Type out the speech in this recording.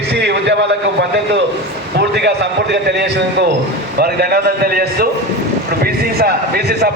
BC ఉద్యమాలకు మద్దతు పూర్తిగా సంపూర్తిగా తెలియజేసినందుకు వారికి ధన్యవాదాలు తెలియజేస్తూ, ఇప్పుడు బీసీ.